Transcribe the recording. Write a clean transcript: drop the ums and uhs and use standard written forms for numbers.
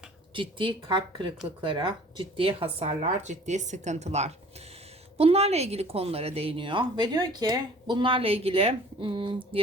Ciddi kalp kırıklıkları, ciddi hasarlar, ciddi sıkıntılar. Bunlarla ilgili konulara değiniyor ve diyor ki bunlarla ilgili.